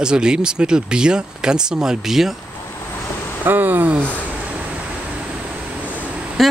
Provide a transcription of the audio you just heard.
Also Lebensmittel, Bier, ganz normal Bier. Oh.